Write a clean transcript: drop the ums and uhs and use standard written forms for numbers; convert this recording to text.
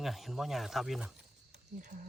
เห็นบ่หญ้าทับอยู่นะ นี่ค่ะ